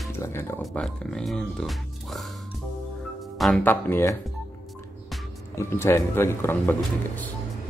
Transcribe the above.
Gila, nggak ada obatnya men tuh. Mantap nih ya. Ini pencahayaan kita lagi kurang bagus nih guys.